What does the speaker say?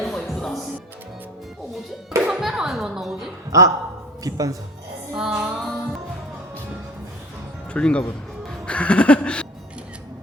이거 예쁘다. 어, 뭐지? 카메라에만 나오지? 아, 빛반사. 아. 졸린가 보다.